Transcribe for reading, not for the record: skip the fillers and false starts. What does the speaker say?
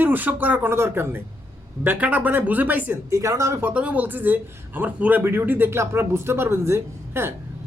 উৎসব করার কোনো দরকার নেই। ব্যাখ্যাটা মানে বুঝে পাইছেন? এই কারণে আমি প্রথমে বলছি যে আমার পুরো ভিডিওটি দেখলে আপনারা বুঝতে পারবেন যে হ্যাঁ।